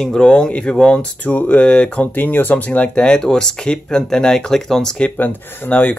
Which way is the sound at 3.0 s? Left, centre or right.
Left.